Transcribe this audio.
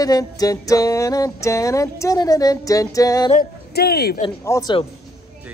Dave, and also.